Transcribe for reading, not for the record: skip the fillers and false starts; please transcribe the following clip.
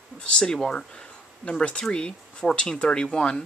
City water. Number 3, 1431.